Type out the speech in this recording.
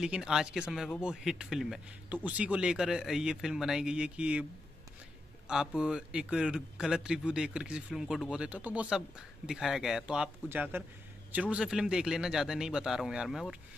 लेकिन आज के समय में वो हिट फिल्म है। तो उसी को लेकर ये फिल्म बनाई गई है कि आप एक गलत रिव्यू देखकर किसी फिल्म को डुबो देते हो, तो वो सब दिखाया गया है। तो आप जाकर ज़रूर से फिल्म देख लेना, ज़्यादा नहीं बता रहा हूँ यार मैं। और।